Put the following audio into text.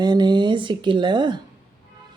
ಸಮಯನೇ ಸಿಕ್ಕಿಲ್ಲ.